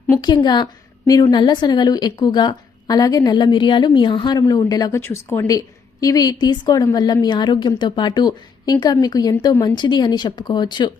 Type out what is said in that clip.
ముఖ్యంగా మీరు నల్ల శనగలు ఎక్కువగా, అలాగే నల్ల మిరియాలు మీ ఆహారంలో ఉండేలాగా చూసుకోండి. ఇవి తీసుకోవడం వల్ల మీ ఆరోగ్యంతో పాటు ఇంకా మీకు ఎంతో మంచిది అని చెప్పుకోవచ్చు.